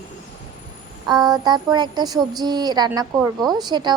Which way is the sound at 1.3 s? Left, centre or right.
Centre.